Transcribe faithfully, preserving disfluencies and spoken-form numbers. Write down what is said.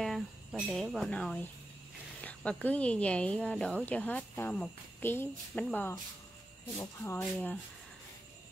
Và để vào nồi. Và cứ như vậy đổ cho hết một ký bánh bò. Một hồi.